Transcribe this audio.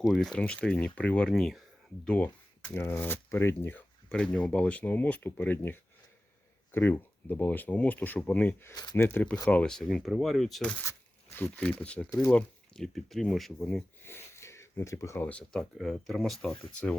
Кові кронштейні приварні до переднього балочного мосту, передніх крил до балочного мосту, щоб вони не трепихалися. Він приварюється, тут кріпиться крила і підтримує, щоб вони не трепихалися. Так, термостати. Це